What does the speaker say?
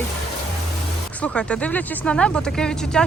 Слухайте, дивлячись на небо, таке відчуття,